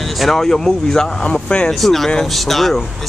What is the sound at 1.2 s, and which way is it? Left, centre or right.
Speech, left.